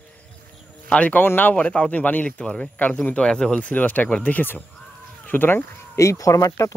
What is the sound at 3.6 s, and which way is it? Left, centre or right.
Speech, left.